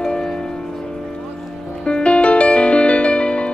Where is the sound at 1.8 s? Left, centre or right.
Left.